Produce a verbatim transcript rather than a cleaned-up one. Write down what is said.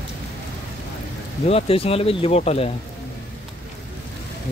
ഇത് അത്യാവശ്യം നല്ല വലിയ ബോട്ടല്ലേ?